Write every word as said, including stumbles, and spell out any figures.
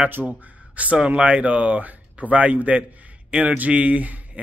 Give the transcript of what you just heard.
Natural sunlight, uh, provide you with that energy.